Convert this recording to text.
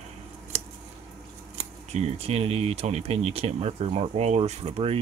Junior Kennedy, Tony Pena, Kent Mercker, Mark Wallers for the Braves.